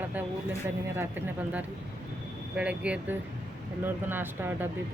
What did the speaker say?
ಊರ್ಲಿಂದ ನಿನ್ನೆ ರಾತ್ರಿನೇ ಬಂದಾರಿ. ಬೆಳಗ್ಗೆ ಎದ್ದು ಎಲ್ಲರದ್ದು ನಾಷ್ಟ ಡಬ್ಬಿ.